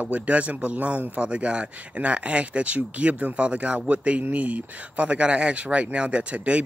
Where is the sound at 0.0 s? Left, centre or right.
Right.